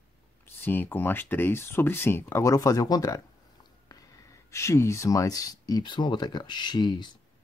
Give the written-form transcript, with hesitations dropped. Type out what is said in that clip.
5 mais 3 sobre 5. Agora eu vou fazer o contrário. X mais y, vou botar aqui, ó, x.